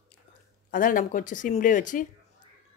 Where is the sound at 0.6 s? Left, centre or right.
Left.